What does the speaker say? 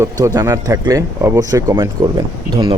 তথ্য জানার থাকলে অবশ্যই কমেন্ট করবেন। ধন্যবাদ।